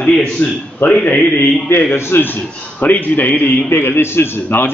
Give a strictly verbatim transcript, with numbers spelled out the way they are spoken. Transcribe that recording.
列式，合力等于零，列一个式子；合力矩等于零，列个式子，然后。